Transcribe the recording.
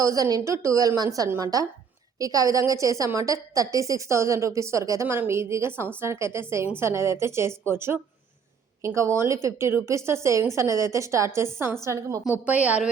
Into 12 months అనమాట. ఇక ఆ విధంగా చేసామంటే 36,000 రూపీస్ వరకు అయితే మనం ఈజీగా సంవత్సరానికి అయితే సేవింగ్స్ అనేది అయితే చేసుకోవచ్చు. ఇంకా ఓన్లీ 50 రూపీస్తో సేవింగ్స్ అనేది అయితే స్టార్ట్ చేసి సంవత్సరానికి 36.